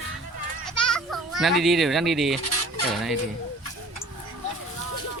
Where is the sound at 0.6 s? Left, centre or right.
Centre.